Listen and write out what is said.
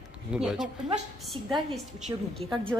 Нет, Ну да. ну, понимаешь, всегда есть учебники, как делать.